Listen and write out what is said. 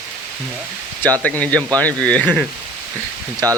ચાતકની જેમ પાણી પીવે. ચાલ.